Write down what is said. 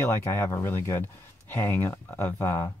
Like I have a really good hang of